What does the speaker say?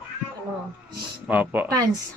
Ano, Opo. Fans.